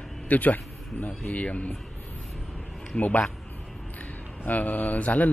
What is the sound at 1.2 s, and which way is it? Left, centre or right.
Speech, left.